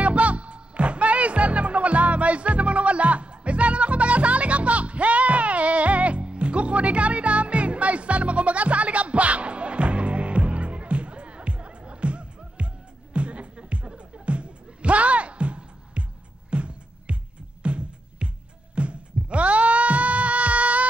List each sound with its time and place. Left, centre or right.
0.0 s music: right